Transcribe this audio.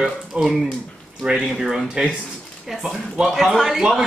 Own rating of your own taste. Yes. What would